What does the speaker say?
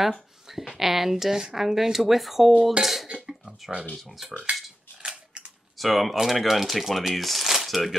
And I'm going to withhold. I'll try these ones first. So I'm going to go ahead and take one of these to get